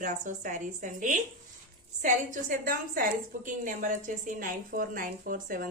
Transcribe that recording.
Brasso saris అండి. శారీస్ చూసేద్దాం. Saris booking number వచ్చేసి 94947.